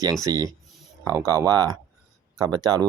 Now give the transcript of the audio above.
จียงซี เขากล่าวว่า ข้าพเจ้ารู้